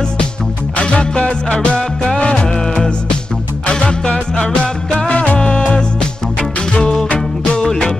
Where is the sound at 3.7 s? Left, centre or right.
Left.